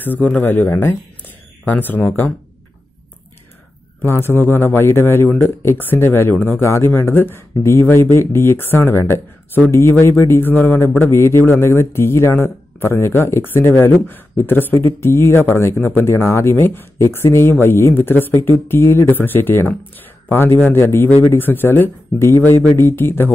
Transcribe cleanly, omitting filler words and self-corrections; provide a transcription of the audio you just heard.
സ്ക്വയറിന്റെ വാല്യൂ വേണ്ടേ. ആൻസർ നോക്കാം. അപ്പോൾ ആൻസർ നോക്കുന്ന വൈയുടെ വാല്യൂ ഉണ്ട്, എക്സിന്റെ വാല്യൂ ഉണ്ട്. നമുക്ക് ആദ്യം വേണ്ടത് dy by dx ആണ് വേണ്ടത്. So dy by dx എന്ന് പറയുമ്പോൾ ഇവിടെ വേരിയബിൾ തന്നേക്കുന്നത് ടിയിലാണ് പറഞ്ഞേക്കുക, എക്സിന്റെ value with respect to ടിയിലാണ് പറഞ്ഞേക്കുന്നത്. അപ്പോൾ എന്ത് ചെയ്യണം? ആദ്യമേ എക്സിനെയും വൈയെയും with respect to ടിയിൽ ഡിഫറൻഷിയേറ്റ് ചെയ്യണം. അപ്പോൾ ആദ്യമേ എന്ത് ചെയ്യാം? dy by dx വെച്ചാൽ dy by dt the.